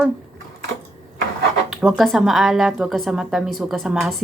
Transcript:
Huwag ka sa maalat, huwag ka sa matamis, huwag ka sa maasim.